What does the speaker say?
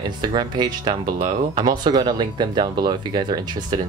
Instagram page down below. I'm also going to link them down below if you guys are interested in